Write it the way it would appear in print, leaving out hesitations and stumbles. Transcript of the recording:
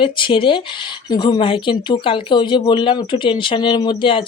ছেড়ে ঘুমাই। কিন্তু কালকে ওই যে বললাম একটু টেনশানের মধ্যে আছি।